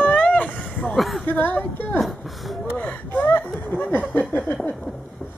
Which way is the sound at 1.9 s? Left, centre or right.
Centre.